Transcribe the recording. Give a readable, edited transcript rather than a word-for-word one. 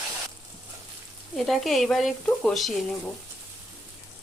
এটাকে এবার একটু কষিয়ে নেব।